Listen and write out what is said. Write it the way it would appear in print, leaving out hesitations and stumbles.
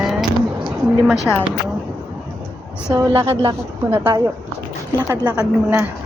Hindi masyado. So, lakad-lakad muna tayo. Lakad-lakad muna.